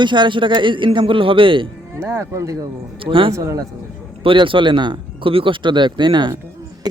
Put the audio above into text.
200-250 টাকা ইনকাম করলে হবে? না, কোন থেকে হবো? হ্যাঁ? চলে না তো। পরিয়াল চলে না, খুবই কষ্টদায়ক, তাই না?